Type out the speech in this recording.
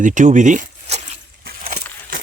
ఇది ట్యూబ్. ఇది.